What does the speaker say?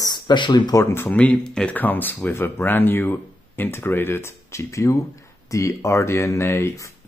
Especially important for me, it comes with a brand new integrated GPU, the RDNA.